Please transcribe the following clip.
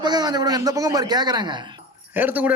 பக்கம் கொஞ்சம் கொடுங்க, இந்த பக்கம் பாரு கேட்குறாங்க. எடுத்து கொடு.